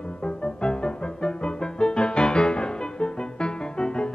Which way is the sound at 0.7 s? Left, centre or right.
Centre.